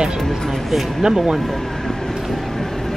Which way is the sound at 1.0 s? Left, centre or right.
Centre.